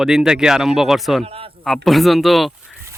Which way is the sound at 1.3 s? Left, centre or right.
Right.